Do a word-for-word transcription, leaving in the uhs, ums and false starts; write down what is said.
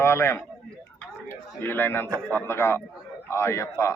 దేవాలయం వీలైనంత త్వరగా ఆ అయ్యప్ప.